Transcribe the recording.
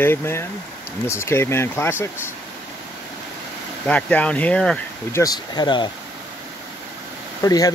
Caveman, and this is Kaveman Classics. Back down here, we just had a pretty heavy